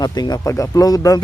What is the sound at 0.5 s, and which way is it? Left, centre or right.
Speech, left.